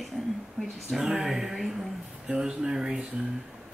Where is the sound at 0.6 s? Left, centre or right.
Centre.